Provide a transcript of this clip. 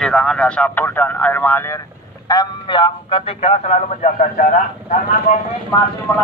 Cuci tangan dengan sabun dan air mengalir. M yang ketiga, selalu menjaga jarak karena COVID masih.